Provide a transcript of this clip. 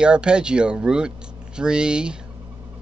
Arpeggio, root 3.